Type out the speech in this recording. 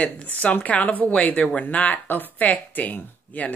Some kind of a way they were not affecting. You understand?